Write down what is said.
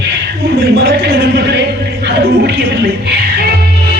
உன்னை மறக்க நண்பர்களே, அது முடியவில்லை.